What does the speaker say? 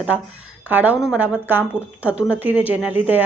છતાં ખાડાઓનું મરામત કામ પૂરું થતું નથી ને જેના લીધે.